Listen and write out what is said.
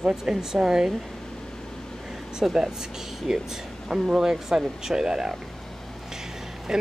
What's inside. So that's cute. I'm really excited to try that out. And